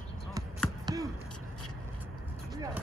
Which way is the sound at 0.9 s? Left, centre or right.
Centre.